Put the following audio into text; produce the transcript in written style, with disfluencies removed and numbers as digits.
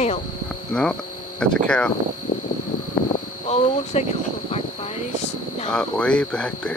No, that's a cow. Well, it looks like a horse, but it's not. Way back there.